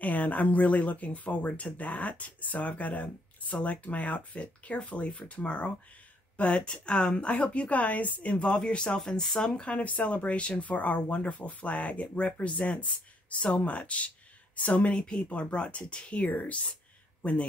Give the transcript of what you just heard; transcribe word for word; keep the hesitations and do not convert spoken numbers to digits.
And I'm really looking forward to that. So I've got to select my outfit carefully for tomorrow. But um, I hope you guys involve yourself in some kind of celebration for our wonderful flag. It represents so much. So many people are brought to tears when they